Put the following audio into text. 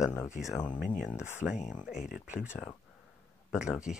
Then Loki's own minion, the Flame, aided Pluto, but Loki